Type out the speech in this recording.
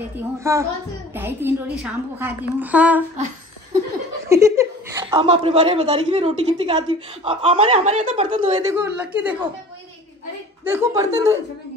लेती हूँ। हाँ। 2.5-3 रोटी शाम को खाती हूँ। हाँ। अम्मा अपने बारे में बता रही कि मैं रोटी कितनी खाती हूँ। अम्मा ने हमारे यहाँ तो बर्तन धोए, देखो लक्की, देखो देखो बर्तन धोए।